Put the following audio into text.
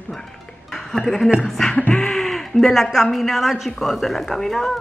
Ok, dejen descansar. De la caminada, chicos, de la caminada.